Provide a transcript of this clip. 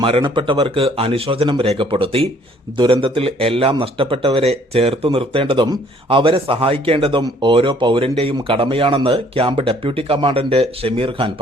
മരണപ്പെട്ടവർക്ക് അനുശോചനം രേഖപ്പെടുത്തി. ദുരന്തത്തിൽ എല്ലാം നഷ്ടപ്പെട്ടവരെ ചേർത്ത് നിർത്തേണ്ടതും അവരെ സഹായിക്കേണ്ടതും ഓരോ പൗരന്റെയും കടമയാണെന്ന് camp deputy commandant Shameer Khan.